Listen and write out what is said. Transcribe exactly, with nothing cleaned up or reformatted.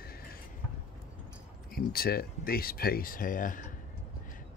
Into this piece here.